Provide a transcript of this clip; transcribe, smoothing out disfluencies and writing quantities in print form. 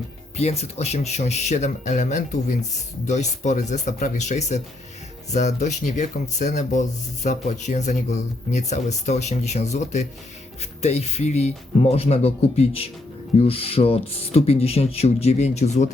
587 elementów, więc dość spory zestaw, prawie 600 za dość niewielką cenę, bo zapłaciłem za niego niecałe 180 zł. W tej chwili można go kupić już od 159 zł.